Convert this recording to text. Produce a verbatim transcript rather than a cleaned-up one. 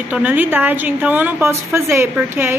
Tonalidade, então eu não posso fazer, porque é.